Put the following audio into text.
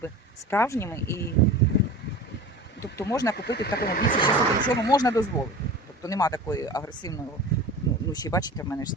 Справжніми і тобто можна купити в такому віці, ще собі нічого можна дозволити. Тобто нема такої агресивної, ну ще бачите, в мене ж.